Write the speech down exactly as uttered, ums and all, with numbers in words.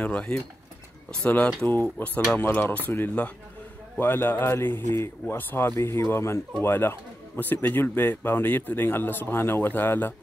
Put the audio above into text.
Rahim. Wassalatu wassalamu ala rasulillah wa ala alihi wa ashabihi wa man wala. Musidɓe julɓe, ɓawde yettuɗen Allah subhanahu wa taala.